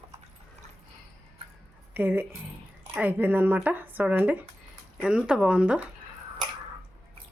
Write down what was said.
ఇది అయిపోయిందనమాట. చూడండి ఎంత బాగుందో.